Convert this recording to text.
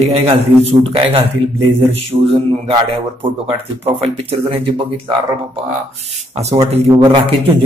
काय घालतील, सूट काय घालतील, blazer, shoes, गाड्यावर photo काढतील. प्रोफाईल पिक्चर जर यांचे बघितलं, अरे बाबा, असं वाटेल की बाबा राकेश.